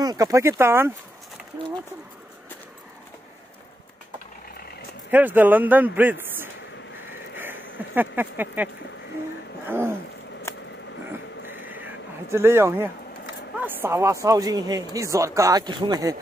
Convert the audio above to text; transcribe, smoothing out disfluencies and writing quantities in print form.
Ka pha kit tan. Here's the London Bridge. Hiche lei jong hi. Asao, asao jing hi. Hi jot ka kilhung hi.